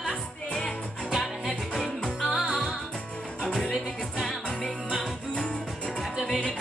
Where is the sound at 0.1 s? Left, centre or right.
Left.